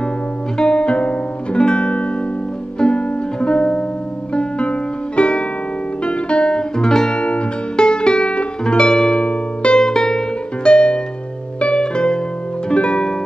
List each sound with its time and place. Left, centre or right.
0.6 s music: left
7.2 s music: left
9.2 s music: left
9.8 s music: centre